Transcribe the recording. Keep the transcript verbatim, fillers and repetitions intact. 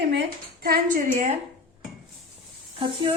Tencereye katıyorum.